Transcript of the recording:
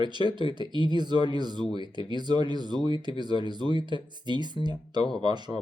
Перечитуєте і візуалізуєте, візуалізуєте, візуалізуєте здійснення того вашого.